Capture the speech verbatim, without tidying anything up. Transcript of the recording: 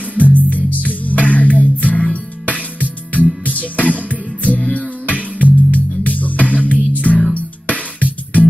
My sexuality. But you gotta be down, a nickel gotta be true.